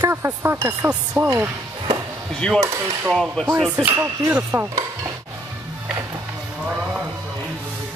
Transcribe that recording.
God, that's so swole. Because you are so strong, but so Why is this so beautiful?